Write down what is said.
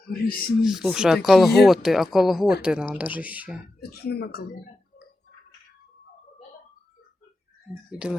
Ресницы Слушай, а колготи надо же ще. Тут нема колгот. Підемо.